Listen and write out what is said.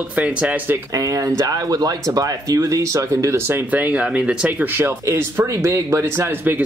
Fantastic, and I would like to buy a few of these so I can do the same thing. I mean, the Taker shelf is pretty big, but it's not as big as